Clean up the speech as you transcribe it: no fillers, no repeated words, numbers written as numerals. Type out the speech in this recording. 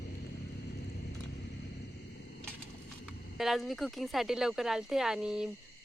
तर आज मी कुकिंगसाठी लवकर आलते आणि.